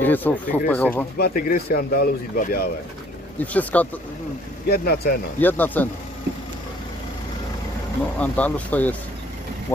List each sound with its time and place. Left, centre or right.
0.0 s speech: centre
1.1 s speech: left
3.5 s speech: centre
4.6 s speech: left
5.4 s speech: centre
8.2 s speech: centre